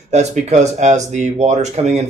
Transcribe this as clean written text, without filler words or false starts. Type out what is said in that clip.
That's because as the water's coming in